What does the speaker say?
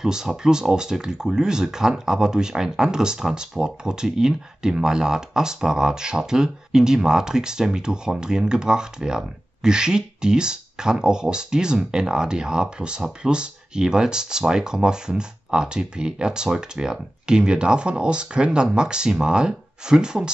H+ aus der Glykolyse kann aber durch ein anderes Transportprotein, dem Malat-Asparat-Shuttle, in die Matrix der Mitochondrien gebracht werden. Geschieht dies, kann auch aus diesem NADH plus H+ jeweils 2,5 ATP erzeugt werden. Gehen wir davon aus, können dann maximal 25